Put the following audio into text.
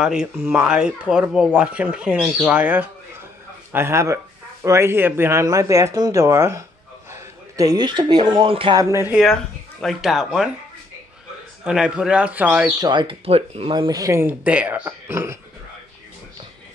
My portable washing machine and dryer. I have it right here behind my bathroom door. There used to be a long cabinet here, like that one. And I put it outside so I could put my machine there.